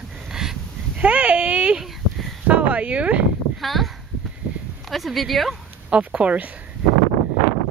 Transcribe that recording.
Hey! How are you? Huh? What's the video? Of course.